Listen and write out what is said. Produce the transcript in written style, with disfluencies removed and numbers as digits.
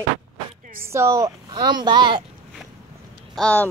So I'm back.